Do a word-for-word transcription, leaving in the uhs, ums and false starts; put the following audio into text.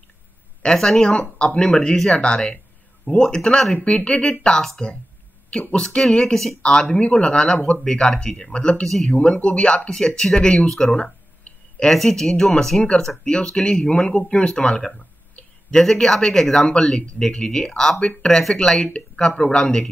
ऐसा नहीं हम अपनी मर्जी से हटा रहे हैं, वो इतना रिपीटेड टास्क है कि उसके लिए किसी आदमी को लगाना बहुत बेकार चीज है। मतलब किसी ह्यूमन को भी आप किसी अच्छी जगह यूज करो ना, ऐसी चीज जो मशीन कर सकती है उसके लिए ह्यूमन को क्यों इस्तेमाल करना। जैसे कि आप एक एग्जाम्पल देख लीजिए, आप एक ट्रैफिक लाइट का प्रोग्राम देख लीजिए।